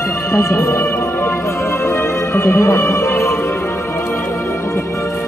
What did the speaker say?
多謝，多謝天達，多謝。